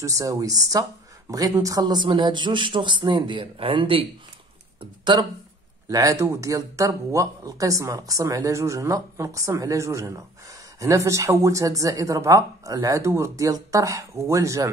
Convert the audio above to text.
تساوي 6. بغيت نتخلص من هاد جوج، شنو خصني ندير؟ عندي الضرب، العدو ديال الضرب هو القسمة، نقسم على جوج هنا ونقسم على جوج هنا. هنا فاش حولت هاد زائد 4، العدو ديال الطرح هو الجمع.